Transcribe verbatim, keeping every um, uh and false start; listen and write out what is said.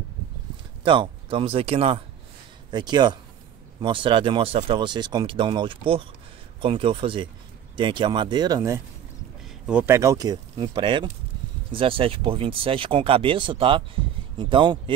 Então, estamos aqui na... Aqui, ó. Mostrar, demonstrar pra vocês como que dá um nó de porco. Como que eu vou fazer. Tem aqui a madeira, né? Eu vou pegar o quê? Um prego dezessete por vinte e sete com cabeça, tá? Então,